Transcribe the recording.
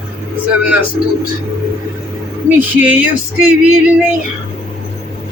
Це в нас тут Міхеєвський вільний.